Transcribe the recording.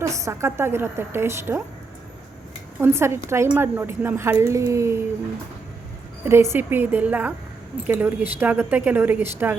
ಸಖತ್ತಾಗಿರುತ್ತೆ taste. ಒಂದು ಸರಿ try ಮಾಡಿ ನೋಡಿ. ನಮ್ಮ ಹಳ್ಳಿ ರೆಸಿಪಿ ಇದೆಲ್ಲ ಕೆಲವ್ರಿಗೆ ಇಷ್ಟ ಆಗುತ್ತೆ, ಕೆಲವ್ರಿಗೆ ಇಷ್ಟ.